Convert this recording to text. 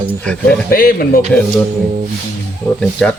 รถเต้มันบ่เพิ่ม รถนี่จัด